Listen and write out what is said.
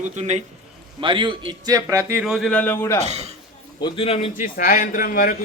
జరుగుతున్నాయి. మరియు ఇచ్చే ప్రతి రోజులలో కూడా పొద్దున నుంచి సాయంత్రం వరకు.